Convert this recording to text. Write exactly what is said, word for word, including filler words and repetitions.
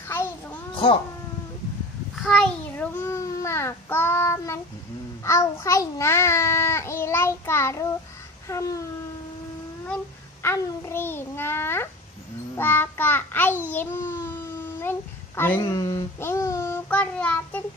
Khairum Kho. Khairum maqaman Mm-mm. auhayna ilaika ruham min amrina Mm-mm. wa ka'ayyin min Min min qaryatin.